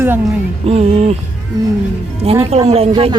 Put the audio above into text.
Nah, ini kalau belanja.